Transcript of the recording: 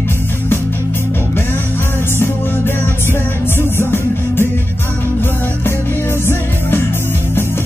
Um mehr als nur der Zwerg zu sein, den andere in mir sehen.